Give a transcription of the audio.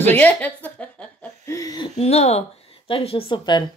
Jest. No, także super.